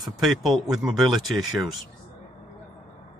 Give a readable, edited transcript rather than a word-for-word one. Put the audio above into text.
For people with mobility issues.